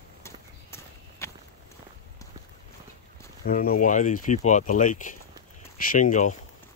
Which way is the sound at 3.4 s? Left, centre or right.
Left.